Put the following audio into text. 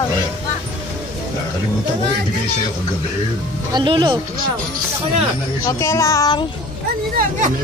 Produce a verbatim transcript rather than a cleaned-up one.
Nakalimutan ko ibigay sa'yo kagabi. Ang dulo. Okay lang.